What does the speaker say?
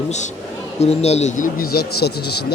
Ürünlerle ilgili bizzat satıcısından.